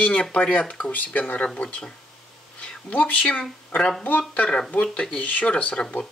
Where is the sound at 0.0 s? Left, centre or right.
Left.